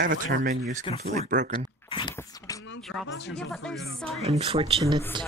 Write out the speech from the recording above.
Avatar menu is completely broken. Unfortunate.